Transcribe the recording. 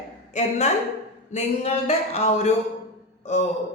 എന്നാൽ നിങ്ങളുടെ ആ ഒരു